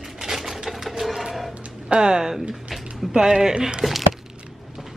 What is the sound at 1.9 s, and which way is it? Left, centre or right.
Speech, right.